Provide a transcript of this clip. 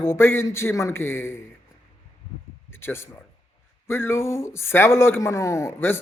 ఉపయోగించి మనకి ఇచ్చేస్తున్నాడు. వీళ్ళు సేవలోకి మనం.